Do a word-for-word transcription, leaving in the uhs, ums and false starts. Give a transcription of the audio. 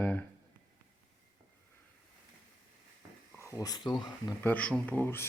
Хостел на першому поверсі.